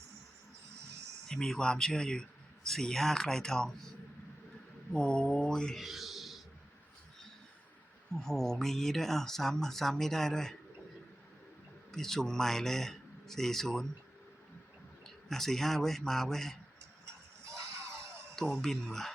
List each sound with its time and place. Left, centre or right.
1.3 s speech: centre
4.9 s speech: centre
5.8 s a sound: centre
8.1 s speech: centre
11.9 s speech: centre
15.0 s speech: centre
17.5 s a sound: right
18.3 s speech: centre